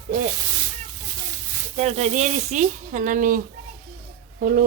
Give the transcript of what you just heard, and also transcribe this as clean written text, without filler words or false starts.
তেলটা দিয়ে দিছি। এখন আমি হলুদ।